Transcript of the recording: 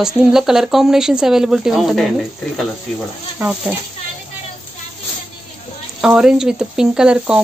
వస్తుంది. ఇందులో colour combinations availability ఉంటుందండి? ఉంటాయండి, త్రీ కలర్స్ ఇవి కూడా. Okay, orange with pink colour.